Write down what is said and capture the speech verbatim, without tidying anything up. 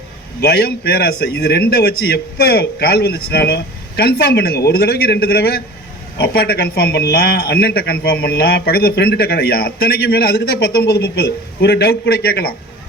பயம், பேராசை, இது ரெண்டை வச்சு எப்போ கால் வந்துச்சுனாலும் கன்ஃபார்ம் பண்ணுங்க. ஒரு தடவைக்கு ரெண்டு தடவை அப்பாட்ட கன்ஃபார்ம் பண்ணலாம், அண்ணன்ட்ட கன்ஃபார்ம் பண்ணலாம், பக்கத்தில் ஃப்ரெண்டுகிட்ட, அத்தனைக்கும் மேலே அதுக்கு தான் பத்தொம்பது முப்பது ஒரு டவுட் கூட கேட்கலாம்.